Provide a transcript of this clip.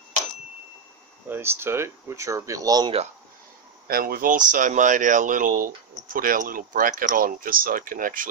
These two, which are a bit longer. And we've also made our little, put our little bracket on just so it can actually